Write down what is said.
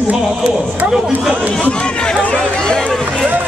Hardcore. No, we telling the truth.